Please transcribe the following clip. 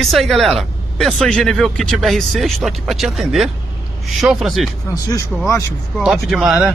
Isso aí, galera. Pensou em GNV o Kit BRC? Estou aqui para te atender. Show, Francisco. Francisco, ótimo. Ficou top ótimo. Demais, né?